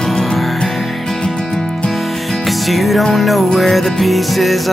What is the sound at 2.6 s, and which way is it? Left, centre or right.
Music, centre.